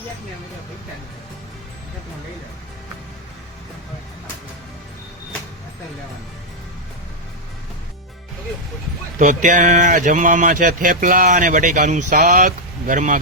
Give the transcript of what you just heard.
તો અત્યારના જમવામાં છે થેપલા અને બટેકાનું શાક ગરમા.